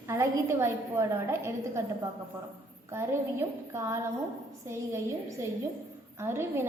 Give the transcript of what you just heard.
அலகீட்டு வாய்ப்பாடோட எடுத்துக்காட்டு பார்க்க போகிறோம். கருவியும் காலமும் செய்கையும் செய்யும்.